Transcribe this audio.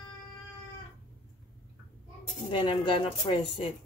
Then I'm gonna press it.